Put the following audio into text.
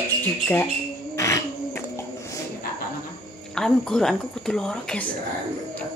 Juga. Am gorokanku kudu loro, guys.